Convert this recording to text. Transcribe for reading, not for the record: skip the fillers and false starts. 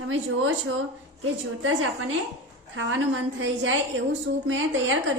તમે જુઓ છો કે જોતાં જ આપણને ખાવાનું મન થઈ જાય એવું સૂપ મેં તૈયાર કર્યું.